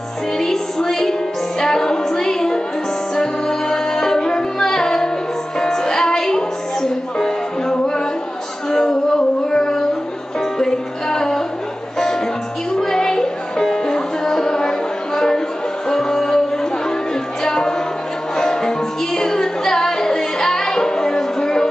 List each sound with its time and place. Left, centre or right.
0.4 s music: centre
7.7 s music: left
8.6 s music: centre
12.7 s music: centre